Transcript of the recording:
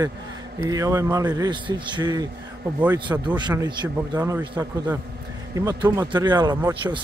i ovaj mali Ristić i obojica Dušanić i Bogdanović, tako da ima tu materijala, moći.